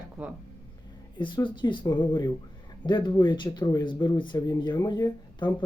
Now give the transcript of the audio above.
Церква. Ісус дійсно говорив: де двоє чи троє зберуться в ім'я Моє, там.